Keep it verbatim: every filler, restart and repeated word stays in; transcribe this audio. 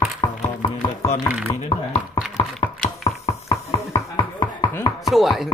พอมีเลยก้อนนี้มีเลยนะ ชั่ว.